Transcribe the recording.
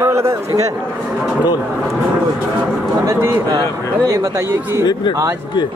ठीक है, रोल। पंकज जी, ये बताइए कि आज।